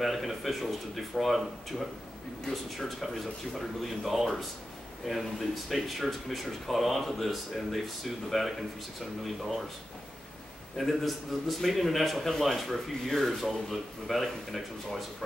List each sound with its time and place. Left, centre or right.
0.0 s a man's voice: centre
10.8 s a man's voice: centre